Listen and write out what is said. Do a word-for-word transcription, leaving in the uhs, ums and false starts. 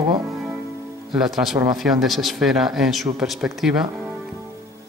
La transformación de esa esfera en su perspectiva.